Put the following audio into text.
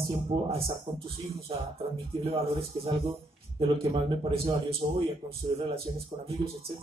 Tiempo a estar con tus hijos, a transmitirle valores, que es algo de lo que más me parece valioso hoy, a construir relaciones con amigos, etc.